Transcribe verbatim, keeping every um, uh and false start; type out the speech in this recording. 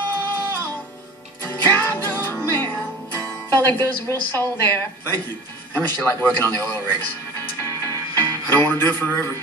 Kind of man. Felt like there was real soul there. Thank you. How much do you like working on the oil rigs? I don't want to do it forever.